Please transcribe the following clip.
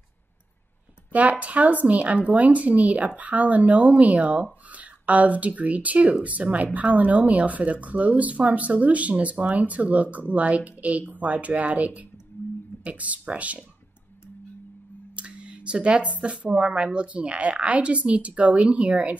That tells me I'm going to need a polynomial of degree 2. So my polynomial for the closed form solution is going to look like a quadratic expression. So that's the form I'm looking at. And I just need to go in here and